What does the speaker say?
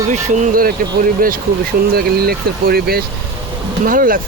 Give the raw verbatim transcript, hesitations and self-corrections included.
খুবই সুন্দর একটা পরিবেশ, খুবই সুন্দর একটা রিল্যাক্সের পরিবেশ, ভালো লাগছে।